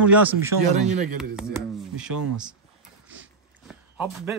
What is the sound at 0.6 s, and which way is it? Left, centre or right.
Speech, right.